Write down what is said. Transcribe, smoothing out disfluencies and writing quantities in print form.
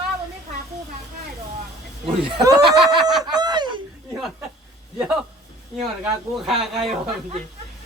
บ่มีขาคู่ขาค่ายดอก เดี๋ยวนี่มันกากูคาใครวะจริง